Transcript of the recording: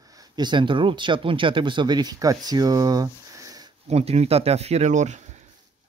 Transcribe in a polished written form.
Este întrerupt și atunci trebuie să verificați continuitatea fierelor.